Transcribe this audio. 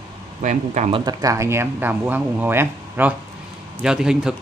Và em cũng cảm ơn tất cả anh em đã mua hàng ủng hộ em. Rồi, giờ thì hình thức.